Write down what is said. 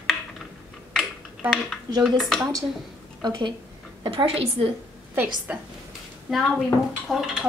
By roll this button, okay, the pressure is fixed. Now we move.